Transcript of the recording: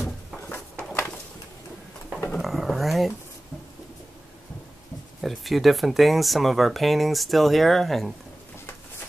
Alright. Got a few different things. Some of our paintings still here, and